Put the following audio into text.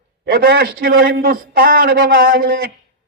এদেশ ছিল হিন্দুস্তান এবং আওয়ামী লীগ।